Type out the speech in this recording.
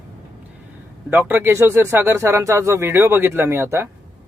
Doctor Keshav Kshirsagar सरांचा जो video बघितला मी आता.